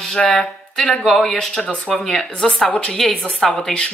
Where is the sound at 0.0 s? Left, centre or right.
Centre.